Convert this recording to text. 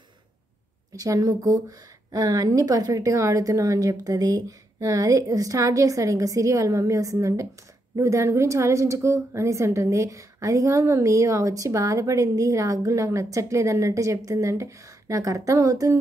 షణ్ముఖ్ అన్నీ పర్ఫెక్ట్గా ఆడుతున్నావు అని చెప్తుంది. అదే స్టార్ట్ చేస్తాడు. ఇంకా సిరి వాళ్ళ మమ్మీ వస్తుందంటే నువ్వు దాని గురించి ఆలోచించకు అనేసి అంటుంది. అది కాదు మమ్మీ, వచ్చి బాధపడింది, ఇలా హగ్గులు నాకు నచ్చట్లేదు అన్నట్టు చెప్తుంది అంటే నాకు అర్థం అవుతుంది.